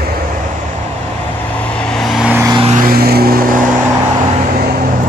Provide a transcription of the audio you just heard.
(no speech)